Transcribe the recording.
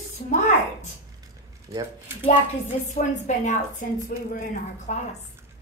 Smart. Yep. Yeah, because this one's been out since we were in our class.